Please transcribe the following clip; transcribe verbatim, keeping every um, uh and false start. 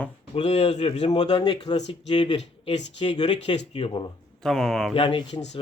Burada da yazıyor. Bizim model ne? Klasik C bir. Eskiye göre kes diyor bunu. Tamam abi. Yani ikinci.